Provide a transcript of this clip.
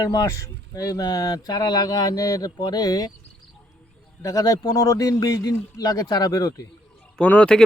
মাস এই চারা লাগানোর পরে দেখা যায় 15 দিন 20 দিন লাগে চারা বেরোতে। 15 থেকে।